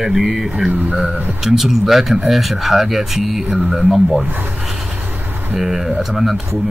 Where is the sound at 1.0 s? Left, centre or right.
Right.